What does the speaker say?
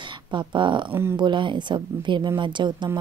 पापा बोला सब भीड़ में मत जाओ उतना।